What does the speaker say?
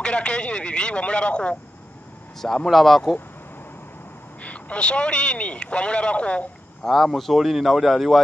Ebibi wamulabako? Saamulabako. Mussolini wamulabako? Ah, Mussolini nawulira ali wa.